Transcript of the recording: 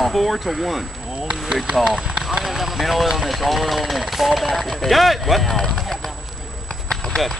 4-1. Good call. Mental illness, all illness, fall back to base. Good. What? Okay.